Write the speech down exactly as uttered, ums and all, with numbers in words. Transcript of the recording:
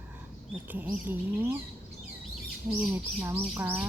이렇게 애기, 애기 느티나무가.